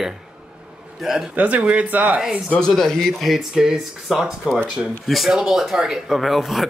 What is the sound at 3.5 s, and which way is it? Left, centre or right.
Speech, centre.